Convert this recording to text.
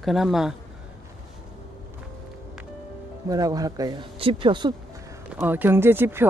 그나마 뭐라고 할까요? 지표, 경제 지표.